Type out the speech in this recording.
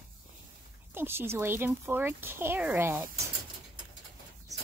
I think she's waiting for a carrot.